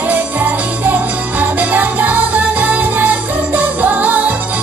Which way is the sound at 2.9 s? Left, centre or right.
Right.